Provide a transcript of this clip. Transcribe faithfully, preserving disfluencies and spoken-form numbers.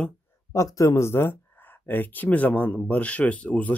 Baktığımızda e, kimi zaman barışı ve uzlaşı